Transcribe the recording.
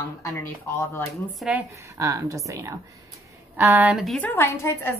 Underneath all of the leggings today, just so you know. These are Liten tights as